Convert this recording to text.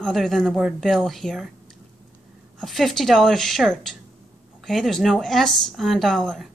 Other than the word bill here. A $50 shirt. Okay, there's no S on dollar.